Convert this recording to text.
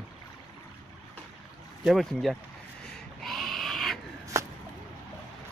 Gel bakayım gel.